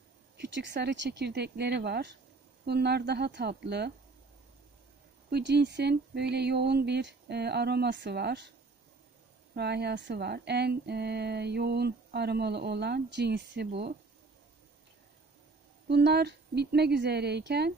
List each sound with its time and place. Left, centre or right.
0.4 s speech: right
5.3 s speech: right
9.6 s speech: right
15.9 s speech: right